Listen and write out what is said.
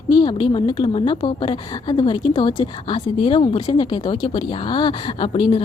நீ அப்படியே மண்ணுக்குள்ள மண்ணாக போக போகிற. அது வரைக்கும் துவைச்சு ஆசை தீர உன் புருஷன் சட்டையை துவைக்க போறியா அப்படின்னு.